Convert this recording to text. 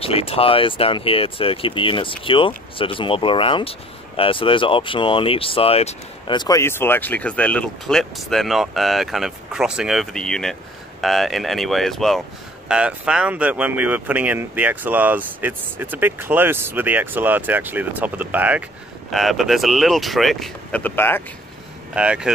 Actually ties down here to keep the unit secure so it doesn't wobble around. So those are optional on each side, and it's quite useful actually because they're little clips, they're not kind of crossing over the unit in any way as well. Found that when we were putting in the XLRs, it's a bit close with the XLR to actually the top of the bag, but there's a little trick at the back, because